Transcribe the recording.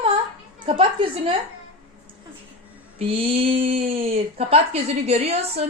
Kapat gözünü. Bir. Kapat gözünü, görüyorsun.